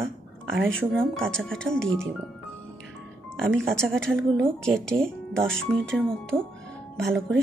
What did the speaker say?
250 গ্রাম কাঁচা কাঁঠাল দিয়ে দেব। আমি কাঁচা কাঁঠালগুলো কেটে 10 মিনিটের মতো ভালো করে